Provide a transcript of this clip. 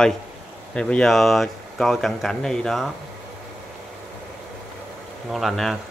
Thì bây giờ coi cận cảnh đi đó. Ngon lành ha.